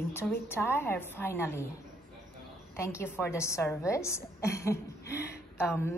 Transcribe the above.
To retire finally. Thank you for the service.